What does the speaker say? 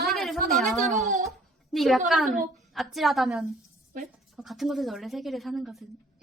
세 개를 샀네요. 마음에 들어. 근데 이거 약간 아찔하다면 왜? 같은 곳에서 원래 세 개를 사는 것은.